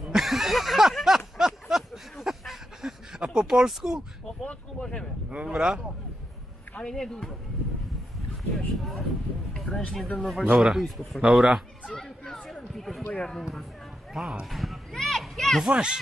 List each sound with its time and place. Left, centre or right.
0.0 s a sound: centre
4.5 s speech: centre
5.3 s speech: centre
6.8 s speech: centre
8.5 s speech: centre
9.5 s a sound: centre
9.9 s a man's voice: centre
12.0 s chatter: centre
12.7 s speech: centre
14.4 s a sound: centre
15.7 s speech: centre